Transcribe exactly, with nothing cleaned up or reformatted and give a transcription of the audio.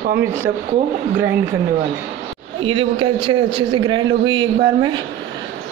तो हम इस सबको ग्राइंड करने वाले हैं। ये देखो क्या अच्छे अच्छे से ग्राइंड हो गई एक बार में।